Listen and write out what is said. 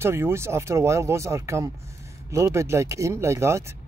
Use, after a while, those are come a little bit like in like that.